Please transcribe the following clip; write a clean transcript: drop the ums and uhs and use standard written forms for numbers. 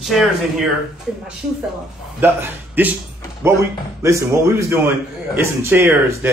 Chairs in here. My shoe fell off. What we was doing is some chairs that.